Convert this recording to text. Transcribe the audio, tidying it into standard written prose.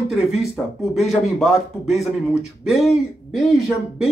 Entrevista pro Benjamin Back, pro Benjamin Mucho.